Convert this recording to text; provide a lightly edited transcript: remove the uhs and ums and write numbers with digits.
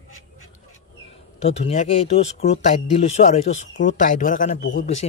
তো ধুনীয়াকৈ এইটো স্ক্ৰু টাইট দি লৈছোঁ আৰু এইটো স্ক্ৰু টাইট হোৱাৰ কাৰণে বহুত বেছি।